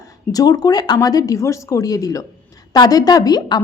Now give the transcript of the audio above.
জোর করে আমাদের ডিভোর্স করিয়ে দিল। তাদের দাবি।